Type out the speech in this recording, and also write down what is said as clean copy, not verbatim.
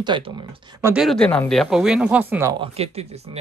みたいと思います。まあ、デルデなんで、やっぱ上のファスナーを開けてですね。